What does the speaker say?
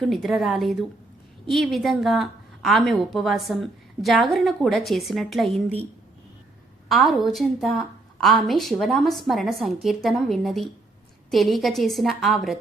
నిద్ర రాలేదు. ఈ విధంగా ఆమె ఉపవాసం జాగరణ కూడా చేసినట్లయింది. ఆ రోజంతా ఆమె శివనామస్మరణ సంకీర్తనం విన్నది. తెలియక చేసిన ఆ వ్రతం.